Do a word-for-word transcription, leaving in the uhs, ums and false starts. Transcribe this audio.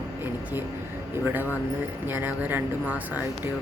എനിക്ക് ഇവിടെ വന്ന് ഞാനാകെ രണ്ട് മാസമായിട്ടേ.